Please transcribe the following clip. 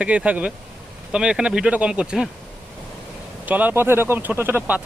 থেকেই থাকবে। তো আমি এখানে ভিডিওটা কম করছি। হ্যাঁ, চলার পথে এরকম ছোট ছোট পাথর।